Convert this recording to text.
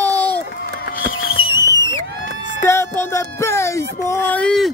Step on the bass, boy!